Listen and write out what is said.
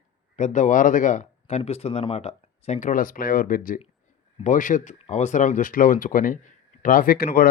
పెద్ద వారధిగా కనిపిస్తుందన్నమాట Shankar Vilas flyover bridge. భవిష్యత్ అవసరాలను దృష్టిలో ఉంచుకొని ట్రాఫిక్ను కూడా.